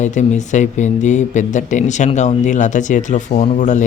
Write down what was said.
అయితే మిస్ అయిపోయింది. పెద్ద టెన్షన్గా ఉంది. లత చేతిలో ఫోన్ కూడా లేదు.